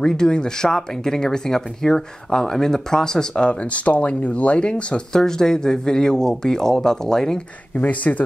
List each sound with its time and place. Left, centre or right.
0.0 s speech: centre
7.7 s speech: left